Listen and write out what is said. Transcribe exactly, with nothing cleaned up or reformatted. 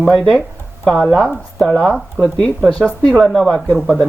ತುಂಬ ಇದೆ. ಕಾಲ, ಸ್ಥಳ, ಕೃತಿ, ಪ್ರಶಸ್ತಿಗಳನ್ನು ವಾಕ್ಯ ರೂಪದಲ್ಲಿ.